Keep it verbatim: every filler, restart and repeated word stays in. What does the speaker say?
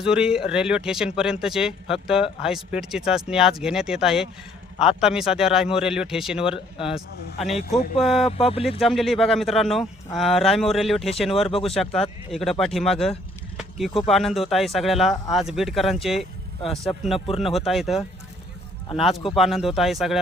Jejuri railway स्टेशनपर्यंतचे फक्त हाय स्पीडची चाचणी आज घेण्यात येत आहे. आत्ता मी सध्या रायमोहा रेल्वे स्टेशनवर अ, आणि खूप पब्लिक जमलेली बघा मित्रांनो. अ, रायमोहा रेल्वे स्टेशनवर बघू शकतात इकडं पाठीमागं की खूप आनंद होत आहे सगळ्याला. आज बीडकरांचे अ, स्वप्न पूर्ण होत आहेत आणि आज खूप आनंद होत आहे सगळ्याला.